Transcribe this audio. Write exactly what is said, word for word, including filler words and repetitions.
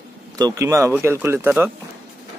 তো কিমান হ'ব কেলকুলেটাৰত?